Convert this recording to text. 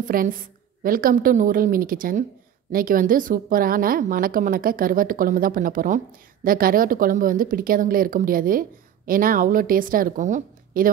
Friends, welcome to Noorul mini kitchen. இன்றைக்கி வந்து சூப்பரான மணக்க மணக்க கருவாட்டு குழம்பு தான் பண்ண போகிறோம். இந்த கருவாட்டு குழம்பு வந்து பிடிக்காதவங்களே இருக்க முடியாது, ஏன்னா அவ்வளோ டேஸ்ட்டாக இருக்கும். இதை